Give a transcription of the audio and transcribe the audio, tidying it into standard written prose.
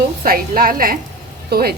साईडला आलाय तो.